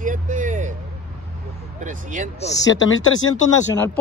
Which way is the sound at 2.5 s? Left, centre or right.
Left.